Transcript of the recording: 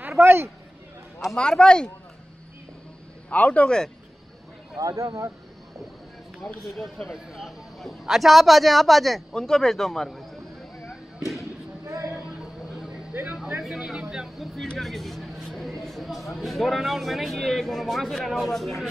अम्मार भाई, अम्मार भाई आउट हो गए। आ जाओ अम्मार। अच्छा आप आ जाएं, आप आ जाएं, उनको भेज दो अम्मार भाई। दो रन आउट मैंने किए, एक वहां से रन आउट।